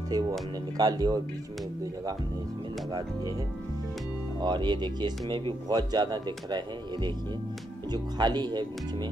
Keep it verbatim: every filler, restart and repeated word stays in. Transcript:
थे वो हमने निकाल लिए और बीच में एक दो जगह हमने इसमें लगा दिए हैं। और ये देखिए इसमें भी बहुत ज़्यादा दिख रहे हैं। ये देखिए जो खाली है बीच में।